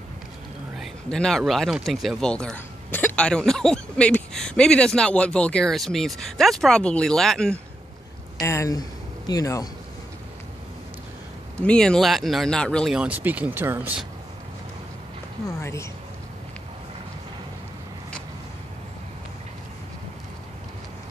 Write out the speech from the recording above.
All right. They're not real. I don't think they're vulgar. I don't know. Maybe that's not what vulgaris means. That's probably Latin. And, you know, me and Latin are not really on speaking terms. Alrighty.